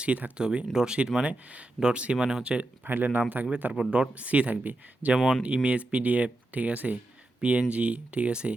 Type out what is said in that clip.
C থাকতে হবে। Dot C মানে হচ্ছে ফাইলের নাম থাকবে, তারপর ডট সি থাকবে, যেমন ইমেজ, পিডিএফ, ঠিক আছে, পিএনজি, ঠিক আছে।